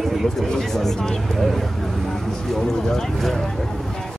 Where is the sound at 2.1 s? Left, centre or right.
Centre.